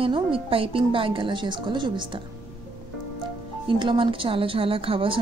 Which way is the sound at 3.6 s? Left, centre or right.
Right.